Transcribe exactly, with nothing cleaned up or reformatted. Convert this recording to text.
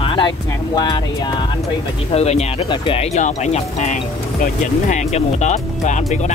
Ở đây ngày hôm qua thì anh Phi và chị Thư về nhà rất là trễ do phải nhập hàng rồi chỉnh hàng cho mùa Tết, và anh Phi có.